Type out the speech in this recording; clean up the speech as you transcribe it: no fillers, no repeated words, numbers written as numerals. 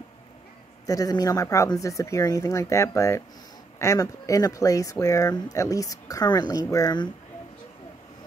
That doesn't mean all my problems disappear or anything like that, but I am in a place where, at least currently, where